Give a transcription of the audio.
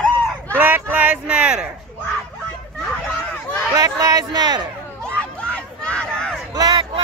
Black Lives Matter. Black Lives Matter. Black